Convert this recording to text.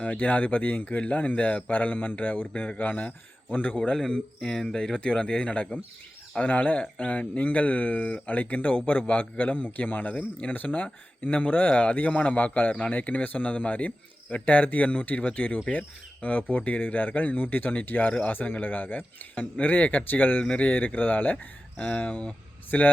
ஜனாதிபதியின் கீழ் தான் இந்த பாராளுமன்ற உறுப்பினருக்கான ஒன்று கூடல் இந்த 21ஆம் தேதி நடக்கும். அதனால் நீங்கள் அளிக்கின்ற ஒவ்வொரு வாக்குகளும் முக்கியமானது. என்னென்னு சொன்னால், இந்த முறை அதிகமான வாக்காளர், நான் ஏற்கனவே சொன்னது மாதிரி 8821 பேர் போட்டியிடுகிறார்கள் 196 ஆசனங்களுக்காக. நிறைய கட்சிகள் நிறைய இருக்கிறதால சில.